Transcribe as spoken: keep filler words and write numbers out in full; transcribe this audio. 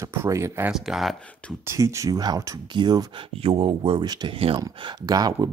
To pray and ask God to teach you how to give your worries to Him. God will.